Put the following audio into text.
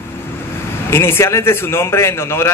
Iniciales de su nombre en honor